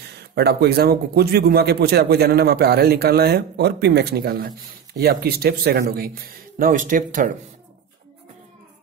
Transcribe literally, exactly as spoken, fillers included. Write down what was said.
But आपको exam में कुछ भी घुमा के पूछे, आपको जाना है वहाँ पे आर एल निकालना है और पी मैक्स निकालना है। ये आपकी स्टेप सेकंड हो गई। Now step third.